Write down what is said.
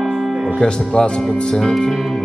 Orquestra Clássica do Centro.